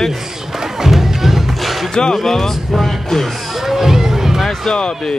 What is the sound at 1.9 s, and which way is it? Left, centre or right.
Speech, centre.